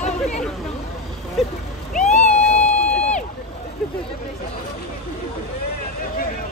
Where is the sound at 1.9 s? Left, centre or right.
Left.